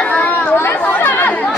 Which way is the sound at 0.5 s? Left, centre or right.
Left.